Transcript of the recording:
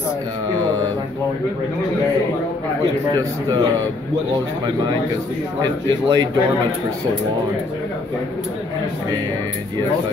It just blows my mind because it lay dormant for so long. And yes,